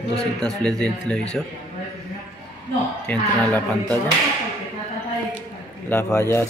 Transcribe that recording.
Dos cintas flex del televisor que entran a la pantalla. La falla.